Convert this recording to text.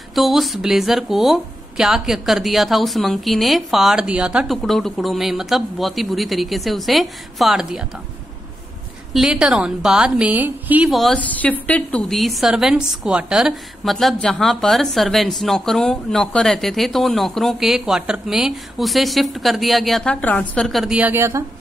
तो उस ब्लेजर को क्या कर दिया था उस मंकी ने? फाड़ दिया था टुकड़ों टुकड़ों में, मतलब बहुत ही बुरी तरीके से उसे फाड़ दिया था। लेटर ऑन, बाद में, he was shifted to the servants quarter, मतलब जहां पर सर्वेंट्स नौकर रहते थे, तो नौकरों के क्वार्टर में उसे शिफ्ट कर दिया गया था, ट्रांसफर कर दिया गया था।